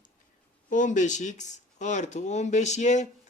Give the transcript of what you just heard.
15x artı 15y.